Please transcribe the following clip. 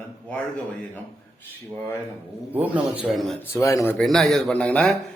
வாழ்க வையகம். சிவாய நம. ஓம் நம சிவாய நம. சிவாய நம. இப்போ என்ன ஐயா பண்ணாங்கன்னா,